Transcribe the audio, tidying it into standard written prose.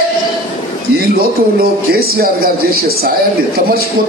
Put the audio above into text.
ఈ లోకంలో కేసీఆర్ గారు చేసే సాయాన్ని ఎట్లా మర్చిపోతారు?